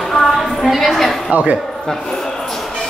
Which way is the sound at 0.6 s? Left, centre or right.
Centre.